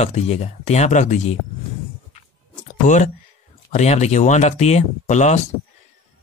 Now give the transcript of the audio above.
रख दीजिएगा। तो यहाँ पर रख दीजिए 4 और यहाँ पर देखिए 1 रख दिए प्लस।